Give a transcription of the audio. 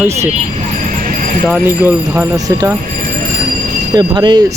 হয়েছে। ডান ইগল ধান আছে এটা। এবারে।